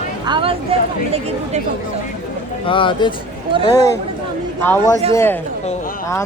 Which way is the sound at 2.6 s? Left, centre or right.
Centre.